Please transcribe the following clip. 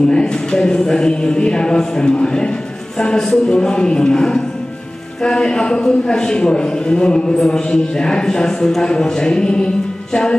Mulțumesc pentru că din iubirea voastră mare s-a născut un om minunat care a făcut ca și voi, în urmă cu 25 de ani, și a ascultat vocea inimii și a